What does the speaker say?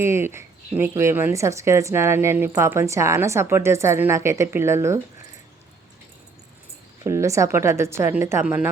మీకు 1000 మంది సబ్స్క్రైబ్ వచ్చినారని అని పాపం చాలా సపోర్ట్ చేస్తారు నాకైతే పిల్లలు. ఫుల్ సపోర్ట్ అదొచ్చు అండి తమన్నా.